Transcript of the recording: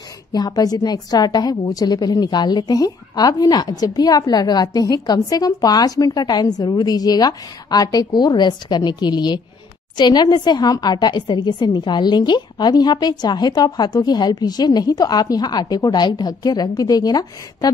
यहाँ पर जितना एक्स्ट्रा आटा है वो चलिए पहले निकाल लेते हैं। अब है ना, जब भी आप लगाते हैं कम से कम 5 मिनट का टाइम जरूर दीजिएगा आटे को रेस्ट करने के लिए। स्ट्रेनर में से हम आटा इस तरीके से निकाल लेंगे। अब यहाँ पे चाहे तो आप हाथों की हेल्प लीजिए, नहीं तो आप यहाँ आटे को डायरेक्ट ढक के रख भी देंगे ना, तब।